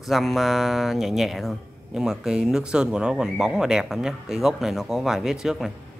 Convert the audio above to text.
Dăm nhẹ nhẹ thôi, nhưng mà cái nước sơn của nó còn bóng và đẹp lắm nhá. Cái gốc này nó có vài vết trước này.